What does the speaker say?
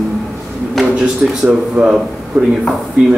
Logistics of putting a female.